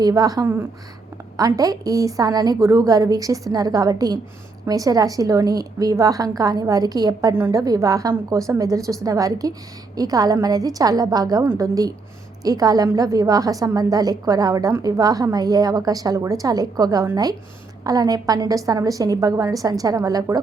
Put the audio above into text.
వివాహం అంటే ఈ స్థానాన్ని గురువు గారు వీక్షిస్తున్నారు కాబట్టి మేషరాశిలోని వివాహం కాని వారికి, ఎప్పటి నుండో వివాహం కోసం ఎదురు చూస్తున్న వారికి ఈ కాలం అనేది చాలా బాగా ఉంటుంది. ఈ కాలంలో వివాహ సంబంధాలు ఎక్కువ రావడం, వివాహం అయ్యే అవకాశాలు కూడా చాలా ఎక్కువగా ఉన్నాయి. అలానే 12వ స్థానంలో శని భగవానుడి సంచారం వల్ల కూడా.